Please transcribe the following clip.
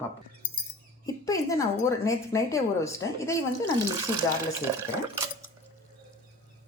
பார்ப்போம். இப்போ இதை நான் நேற்று நைட்டே ஊற வச்சிட்டேன். இதை வந்து நான் அந்த மிக்சி ஜாரில் சேர்த்துக்கிறேன்.